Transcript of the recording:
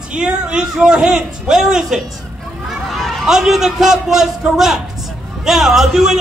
Here is your hint. Where is it? Under the cup was correct. Now, I'll do it.